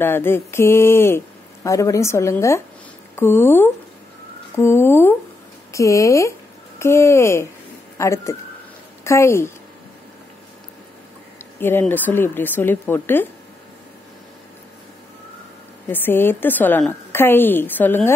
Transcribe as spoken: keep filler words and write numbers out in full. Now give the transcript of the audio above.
கூடாது. கே. மறுபடியும் சொல்லுங்க. கு கு கே கே. அடுத்து கை. இரண்டு சுழி இப்படி சுழி போட்டு சேர்த்து சொல்லணும். கை சொல்லுங்க.